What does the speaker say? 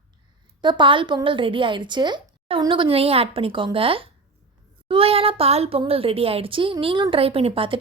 இப்போ பால் பொங்கல் ரெடி ஆயிடுச்சு. இன்னும் கொஞ்சம் நெய் ஆட் பண்ணிக்கோங்க. சுவையான பால் பொங்கல் ரெடி ஆயிடுச்சு. நீங்களும் ட்ரை பண்ணி பார்த்துட்டு.